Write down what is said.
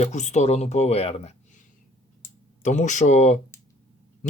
Яку сторону поверне. Тому що.